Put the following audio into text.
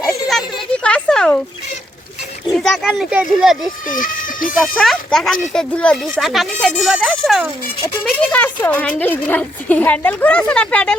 এই সিজান, তুমি কি করছো? চাকার নিচে ধুলো দিচ্ছি। কি করছো? চাকার নিচে ধুলো দিচ্ছি। চাকা নিচে ধুলো দিচ্ছো? তুমি কি করছো? হ্যান্ডেল ঘুরাচ্ছি। হ্যান্ডেল ঘুরাচ্ছো না প্যাডেল?